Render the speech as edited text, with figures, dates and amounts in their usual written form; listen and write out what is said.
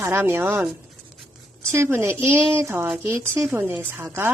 4라면 7분의 1 더하기 7분의 4가